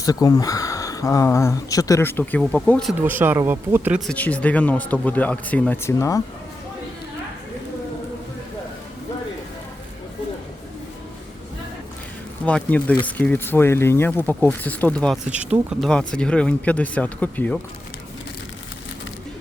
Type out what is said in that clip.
4 штуки в упаковці двошарова по 36,90 буде акційна ціна. Ватні диски від "Своя лінія" в упаковці 120 штук, 20 гривень 50 копійок.